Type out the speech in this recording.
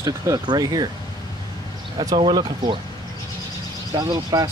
Hook right here. That's all we're looking for. That little plastic.